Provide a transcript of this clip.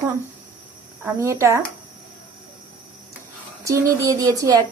আমি এটা চিনি দিয়ে দিয়েছি 1।